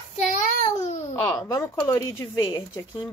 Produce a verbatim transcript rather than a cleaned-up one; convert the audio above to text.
São. Ó, vamos colorir de verde aqui.